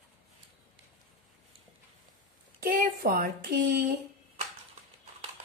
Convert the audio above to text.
K for key.